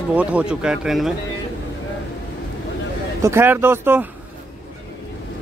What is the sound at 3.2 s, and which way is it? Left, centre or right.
Speech, centre.